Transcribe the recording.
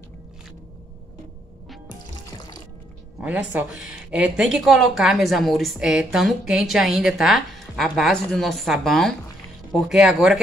Olha só. Tem que colocar, meus amores, estando quente ainda, tá? A base do nosso sabão. Porque agora que